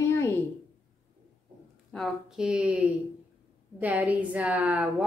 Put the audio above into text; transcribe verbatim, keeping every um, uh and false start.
Aí. Ok. There is a.